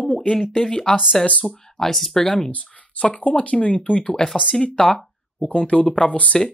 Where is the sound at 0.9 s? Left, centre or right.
Left.